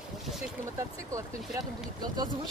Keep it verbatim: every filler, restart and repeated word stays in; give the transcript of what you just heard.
Можно сесть на мотоцикл, а кто-нибудь рядом будет делать озвучку.